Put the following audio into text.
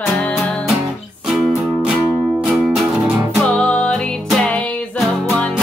40 days of one.